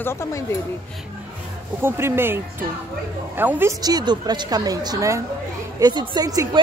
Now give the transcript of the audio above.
Olha o tamanho dele. O comprimento. É um vestido praticamente, né? Esse de 150.